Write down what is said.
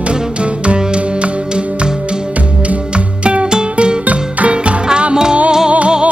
Amor.